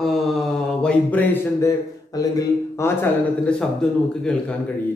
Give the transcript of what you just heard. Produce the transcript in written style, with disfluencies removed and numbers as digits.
വൈബ്രേഷന്റെ അല്ലെങ്കിൽ ആ ചലനത്തിന്റെ ശബ്ദം നമുക്ക് കേൾക്കാൻ കഴിയില്ല.